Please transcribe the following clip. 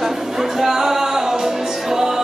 Vertrauensvoll.